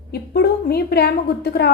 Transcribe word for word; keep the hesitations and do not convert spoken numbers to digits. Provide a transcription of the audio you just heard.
ఇప్పుడు మీ ప్రేమ గుర్తుకు.